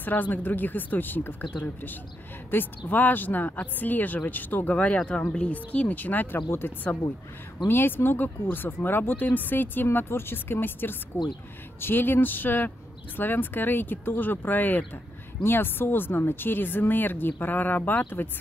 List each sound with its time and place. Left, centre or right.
0.0 s speech: left